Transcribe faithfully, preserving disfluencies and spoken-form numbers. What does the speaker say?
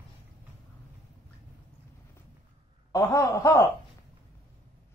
Aha, aha.